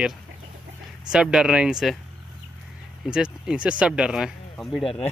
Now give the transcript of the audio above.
सब डर रहे हैं इनसे, इनसे सब डर रहे हैं। हम भी डर रहे हैं।